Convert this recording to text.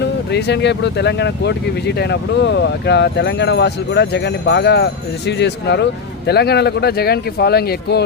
రీసెంట్గా ఇప్పుడు తెలంగాణ కోర్టుకి విజిట్ అయినప్పుడు అక్కడ తెలంగాణ వాసులు కూడా జగన్ని బాగా రిసీవ్ చేసుకున్నారు. తెలంగాణలో కూడా జగన్కి ఫాలోయింగ్ ఎక్కువ.